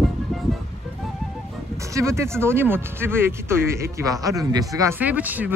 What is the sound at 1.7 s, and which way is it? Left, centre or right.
Speech, centre.